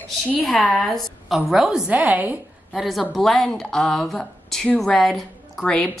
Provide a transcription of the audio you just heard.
She has a rosé that is a blend of two red grapes.